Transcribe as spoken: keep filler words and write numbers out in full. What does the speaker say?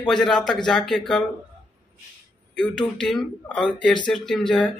बजे रात तक जाके कल यूट्यूब टीम और एडसेंस टीम जो है।